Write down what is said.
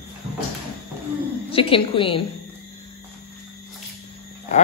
Chicken queen.